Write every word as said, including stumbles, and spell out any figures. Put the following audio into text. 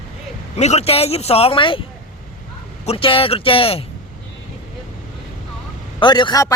มีกุญแจยี่สิบสองไหม กุญแจกุญแจ เออเดี๋ยวเข้าไป